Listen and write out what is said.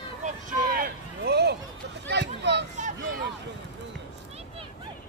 Kom op, Sjoerd. Oh, kijk maar. Jongens, jongens, jongens.